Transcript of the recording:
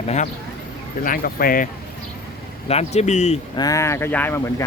นะครับ เป็นร้านกาแฟ ร้านเจบีก็ย้ายมาเหมือนกัน